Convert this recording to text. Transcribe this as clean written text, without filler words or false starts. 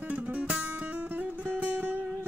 (no speech)